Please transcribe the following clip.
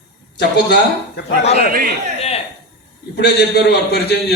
చెప్పొద్దా? ఇప్పుడే చెప్పారు వారు పరిచయం.